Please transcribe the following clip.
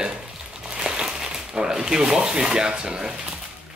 Allora, i TV box mi piacciono, eh.